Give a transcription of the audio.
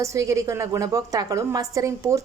സ്വീകരിക്കുന്ന ഗുണഭോക്താക്കളും മസ്റ്ററിംഗ്.